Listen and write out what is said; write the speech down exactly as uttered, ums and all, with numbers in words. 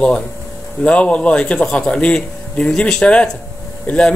لا والله كده خطأ. ليه؟ لأن دي مش ثلاثة اللي.